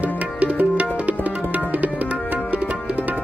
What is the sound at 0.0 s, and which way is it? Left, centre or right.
Tabla, right.